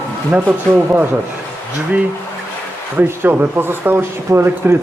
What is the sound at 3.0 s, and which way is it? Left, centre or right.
A man's voice, right.